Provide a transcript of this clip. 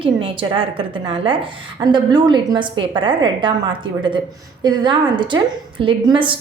இன் நேச்சராக இருக்கிறதுனால அந்த blue litmus பேப்பரை ரெட்டாக மாற்றி விடுது. இதுதான் வந்துட்டு லிட்மஸ்.